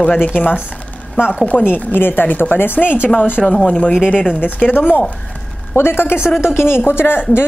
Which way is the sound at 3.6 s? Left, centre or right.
Left.